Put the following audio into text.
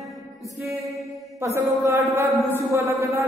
इसकी फसल को काट कर भूसी को अलग करना।